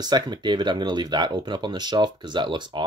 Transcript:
The second McDavid, I'm going to leave that open up on the shelf because that looks awesome.